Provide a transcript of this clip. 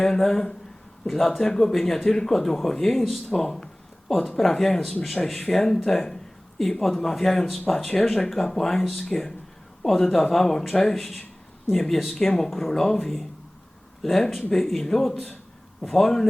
Dlatego by nie tylko duchowieństwo, odprawiając msze święte i odmawiając pacierze kapłańskie, oddawało cześć niebieskiemu Królowi, lecz by i lud wolny.